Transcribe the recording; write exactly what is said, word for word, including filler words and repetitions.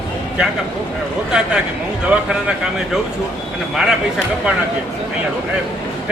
ક્યાંક રોતા હતા કે હું દવાખાનાના કામે જઉં છું અને મારા પૈસા કપાણા છે. અહીંયા.